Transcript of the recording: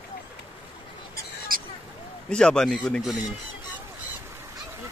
Ini siapa nih kuning-kuning ini?